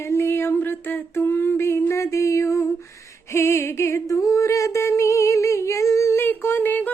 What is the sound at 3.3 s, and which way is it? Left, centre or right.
Music, left.